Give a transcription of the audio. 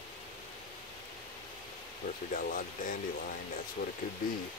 Of course, we got a lot of dandelion. That's what it could be.